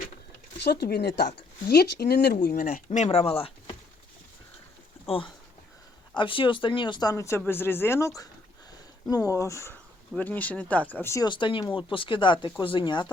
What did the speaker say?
Що тобі не так? Їдь і не нервуй мене, мимра мала. О. А всі остальні остануться без резинок. Ну, верніше не так. А всі остальні можуть поскидати козенята.